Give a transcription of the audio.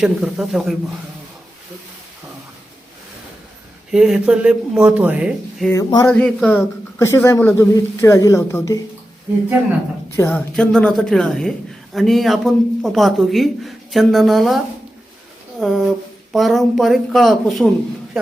करतात. ह्या काही हे ह्याचं लय महत्त्व आहे. हे महाराज, हे कसेच आहे मला तुम्ही टिळा जी लावता होते? हे चंदनाचा. चंदनाचा टिळा आहे. आणि आपण पाहतो की चंदनाला पारंपरिक काळापासून.